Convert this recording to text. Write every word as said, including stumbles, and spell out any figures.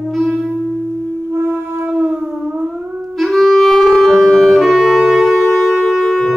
(no speech)